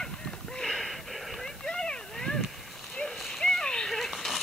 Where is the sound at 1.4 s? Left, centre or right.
Centre.